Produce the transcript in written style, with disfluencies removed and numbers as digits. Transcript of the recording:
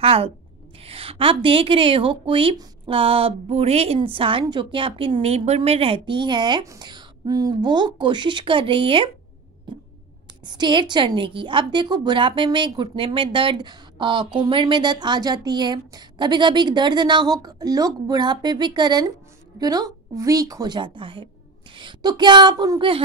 Help. आप देख रहे हो कोई बूढ़े इंसान जो कि आपके नेबर में रहती है, वो कोशिश कर रही है स्टेयर चढ़ने की। अब देखो बुढ़ापे में घुटने में दर्द, कमर में दर्द आ जाती है। कभी कभी दर्द ना हो, लोग बुढ़ापे भी करन वीक हो जाता है। तो क्या आप उनके